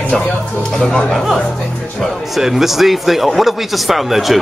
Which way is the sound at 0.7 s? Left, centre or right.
Left.